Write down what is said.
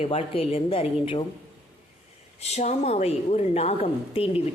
வாழ்க்கையிலிருந்து அறிகின்றோம். ஷாமாவை ஒரு நாகம் தீண்டிவிட்டது.